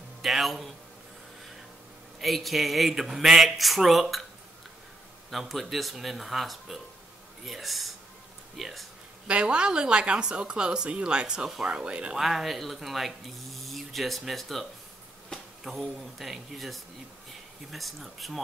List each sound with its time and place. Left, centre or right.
0.2 s a man's voice: centre
2.1 s speech: centre
5.3 s speech: centre
9.3 s speech: right
11.4 s speech: centre
11.7 s speech: right
12.2 s speech: centre